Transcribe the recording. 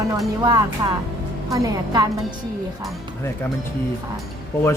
นนิวาสค่ะแผนกการบัญชีค่ะ แผนกการบัญชี ค่ะ ปว